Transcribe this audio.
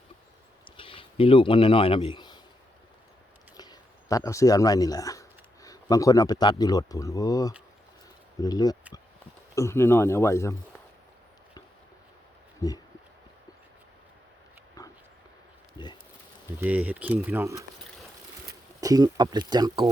มีลูกมันน้อยๆ นำอีก ตัดเอาเชื้อมันไว้นี่แหละ บางคนเอาไปตัดอยู่รถพู้น โอ้ บ่ได้เลือก น้อยๆ นี่เอาไว้ซ้ำ นี่ เด้ เด้ เห็ดคิงพี่น้อง King of the Jungle.